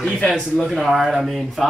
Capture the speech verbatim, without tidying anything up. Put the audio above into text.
Defense is looking all right. I mean, five.